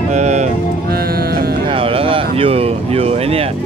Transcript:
เออ ทำข่าวแล้วก็อยู่ไอเนี่ย